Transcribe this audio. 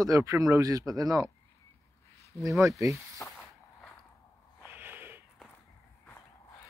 They were primroses, but they're not. They might be.